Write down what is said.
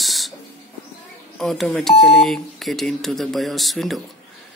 Automatically get into the BIOS window.